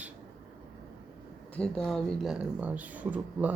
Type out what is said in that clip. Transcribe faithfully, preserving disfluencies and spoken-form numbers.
Tedaviler var, şuruplar.